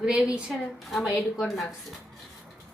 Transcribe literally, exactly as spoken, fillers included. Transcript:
Gravy છે ને આમાં એડ કરી નાખશું.